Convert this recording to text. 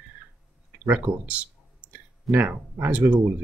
Records. Now, as with all of